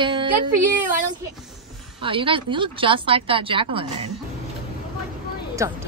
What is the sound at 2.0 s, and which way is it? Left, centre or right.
Speech, centre.